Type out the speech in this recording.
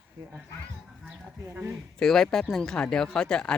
ถือไว้แป๊บหนึ่งค่ะ เดี๋ยวเขาจะ